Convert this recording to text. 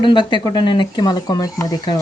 कुठून बघताय, कुठून नाही, नक्की मला कमेंटमध्ये कळवा.